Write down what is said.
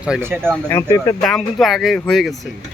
চাইলো। এখন সেটাও আমরা দিতে পেঁপের দাম কিন্তু আগে হয়ে গেছে।